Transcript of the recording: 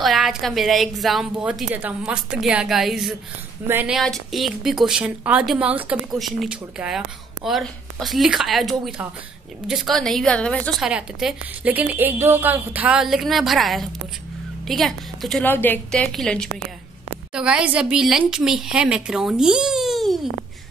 और आज का मेरा एग्ज़ाम बहुत ही ज़्यादा मस्त गया गाइज। मैंने आज एक भी क्वेश्चन, आधे मार्क्स का भी क्वेश्चन नहीं छोड़ के आया और बस लिखाया जो भी था, जिसका नहीं भी आता था। वैसे तो सारे आते थे लेकिन एक दो का था, लेकिन मैं भर आया सब कुछ, ठीक है। तो चलो अब देखते हैं कि लंच में क्या है। तो गाइज अभी लंच में है मैकरोनी।